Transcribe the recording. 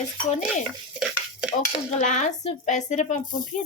వేసుకొని ఒక గ్లాసు పెసరపప్పుకి.